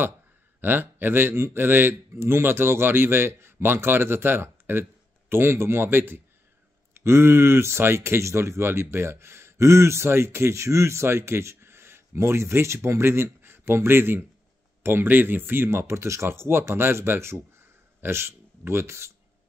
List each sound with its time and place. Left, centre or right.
0.6 s speech: right